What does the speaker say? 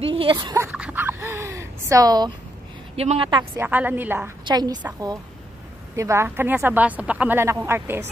Bihis. So, yung mga taxi, akala nila Chinese ako. 'Di ba? Kanya sa bus, napakamalan akong artist.